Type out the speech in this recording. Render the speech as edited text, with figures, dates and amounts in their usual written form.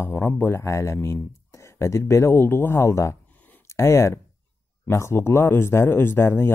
Rabbul aləmin. Və deyir, belə olduğu halda əgər məxluqlar özləri özlərinə.